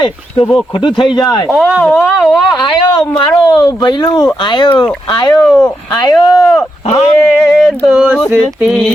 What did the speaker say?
તો બહુ ખોટું થઈ જાય. ઓ ઓ ઓ, આયો મારો ભૈલું, આયો આયો આયો. એ દોસ્તી.